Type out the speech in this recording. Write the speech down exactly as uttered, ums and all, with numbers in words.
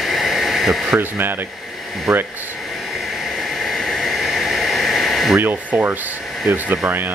The prismatic bricks. Realforce is the brand.